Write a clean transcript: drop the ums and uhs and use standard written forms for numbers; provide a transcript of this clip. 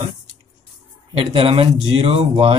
எடுத்த எலமெண்ட் 0 1.